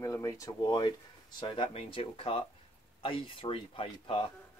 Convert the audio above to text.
Wide, so that means it will cut A3 paper.